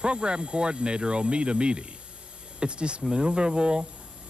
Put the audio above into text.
Program coordinator Omid Amidi. It's this maneuverable,